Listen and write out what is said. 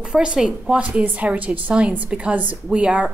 Firstly, what is heritage science? Because we are